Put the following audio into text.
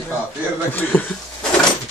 Ja pierdolę.